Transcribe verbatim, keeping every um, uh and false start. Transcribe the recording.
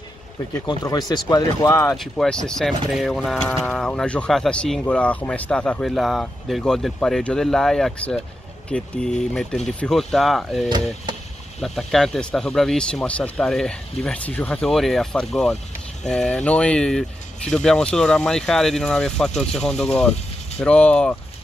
Perché contro queste squadre qua ci può essere sempre una, una giocata singola, come è stata quella del gol del pareggio dell'Ajax, che ti mette in difficoltà. Eh, l'attaccante è stato bravissimo a saltare diversi giocatori e a far gol. Eh, noi ci dobbiamo solo rammaricare di non aver fatto il secondo gol, però.